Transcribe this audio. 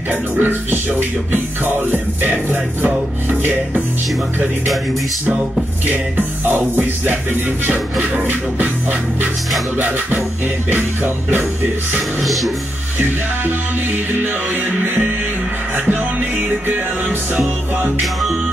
I know it's for sure you'll be calling back like oh yeah. She my cuddy buddy, we smoking, always laughing and joking. You know we on this Colorado potent, baby, come blow this. Yeah. And I don't even know your name. I don't need a girl, I'm so far gone.